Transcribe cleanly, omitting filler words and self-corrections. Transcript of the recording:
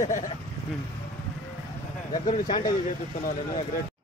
దగ్గర నుండి sanitise చేపిస్తున్నావు, great.